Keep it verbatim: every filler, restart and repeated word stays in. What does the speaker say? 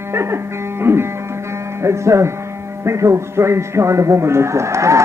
It's a thing called Strange Kind of Woman, this one.